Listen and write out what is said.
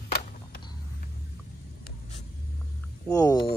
Wow.